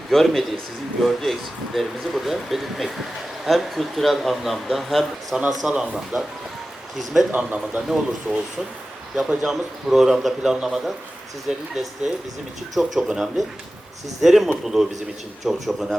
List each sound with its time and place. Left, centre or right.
0.1 s a man's voice: centre
5.6 s a man's voice: centre
7.3 s speech: right
7.8 s a man's voice: centre